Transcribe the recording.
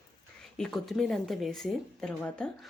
ఈ కొత్తిమీర అంతా వేసి తర్వాత.